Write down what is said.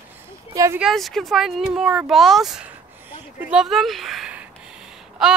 Yeah, if you guys can find any more balls, we'd love them.